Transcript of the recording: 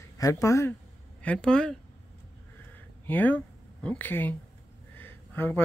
Headbutt? Headbutt? Yeah? Okay. How about